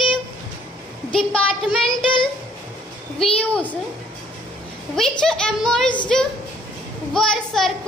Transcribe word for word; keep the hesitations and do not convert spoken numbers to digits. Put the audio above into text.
Departmental views which emerged were.